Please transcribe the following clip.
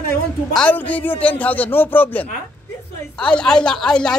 I want to buy. I will give you 10,000, no problem. Huh? I like.